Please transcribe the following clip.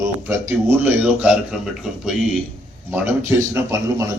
ప్రతి ఊర్లో ఏదో కార్యక్రమం పెట్టుకొని పోయి మనం చేసిన పనులు మనం.